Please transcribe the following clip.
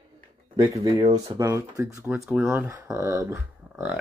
Making videos about things, what's going on.